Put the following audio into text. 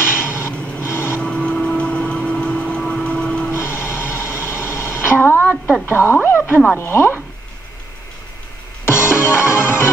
ちょっとどういうつもり？